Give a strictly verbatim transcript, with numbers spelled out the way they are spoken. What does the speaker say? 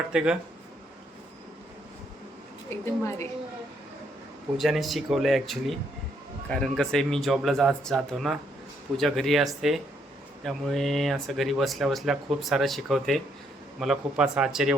वाटते का? एकदम भारी. पूजाने शिकवलं आहे ॲक्च्युली, कारण कसं आहे, मी जॉबला जात जातो ना, पूजा घरी असते, त्यामुळे असं घरी बसल्या बसल्या खूप सारं शिकवते. मला खूप असं आश्चर्य.